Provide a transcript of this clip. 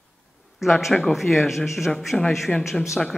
Dlaczego wierzysz, że w Przenajświętszym Sakramencie